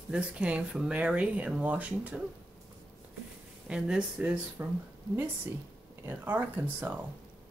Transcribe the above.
This came from Mary in Washington. And this is from Missy in Arkansas.